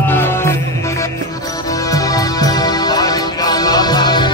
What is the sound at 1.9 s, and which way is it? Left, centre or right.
Music, centre.